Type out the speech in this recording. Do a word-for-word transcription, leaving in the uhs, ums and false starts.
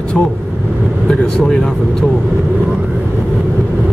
Toll. They're gonna slow you down for the toll.